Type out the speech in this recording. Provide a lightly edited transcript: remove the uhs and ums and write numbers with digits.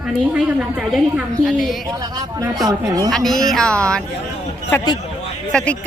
อันนี้ให้กำลังใจญาติธรรมที่มาต่อแถว อันนี้สติก